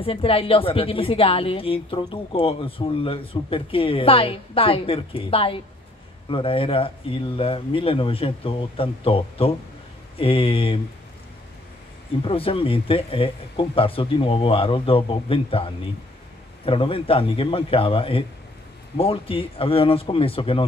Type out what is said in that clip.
Presenterai gli ospiti musicali. Ti introduco sul perché. Vai, vai. Sul perché. Vai. Allora, era il 1988 e improvvisamente è comparso di nuovo Harold dopo 20 anni. Erano 20 anni che mancava e molti avevano scommesso che non